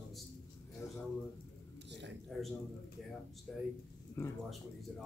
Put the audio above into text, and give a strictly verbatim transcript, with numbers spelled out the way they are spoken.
Arizona, and Arizona, yeah, State, and watched when he's at.